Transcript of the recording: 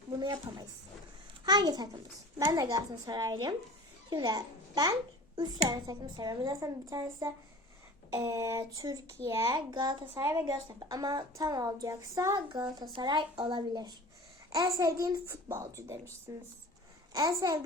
Bunu yapamayız. Hangi takımız? Ben de Galatasaraylıyım. Şimdi ben 3 tane takım seviyorum. Zaten bir tanesi Türkiye, Galatasaray ve Göztepe. Ama tam olacaksa Galatasaray olabilir. En sevdiğin futbolcu demişsiniz. En sevdiğim